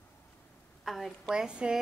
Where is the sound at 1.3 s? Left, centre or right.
Centre.